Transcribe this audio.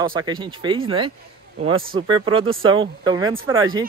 Só que a gente fez, né, uma super produção, pelo menos pra gente.